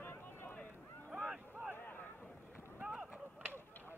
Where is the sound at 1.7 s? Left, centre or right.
Left.